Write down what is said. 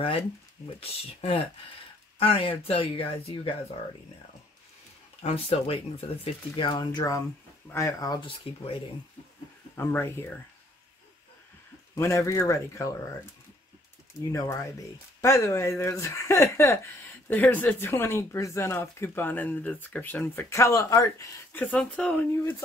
Red, which I don't even have to tell you guys. You guys already know. I'm still waiting for the 50-gallon drum. I'll just keep waiting. I'm right here. Whenever you're ready, ColourArte, you know where I be. By the way, there's a 20% off coupon in the description for ColourArte, because I'm telling you, it's